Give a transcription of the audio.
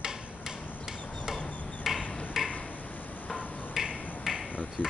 Not too